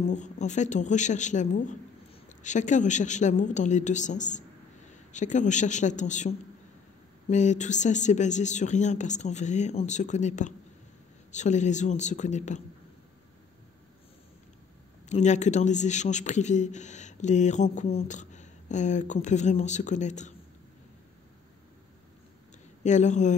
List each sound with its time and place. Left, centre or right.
0.1 s a man's voice: left
15.0 s a man's voice: left
22.8 s a man's voice: left